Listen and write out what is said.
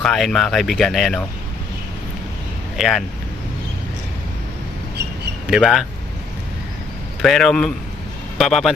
Kain mga kaibigan, ayan oh. Ayan. 'Di ba? Pero mapapansin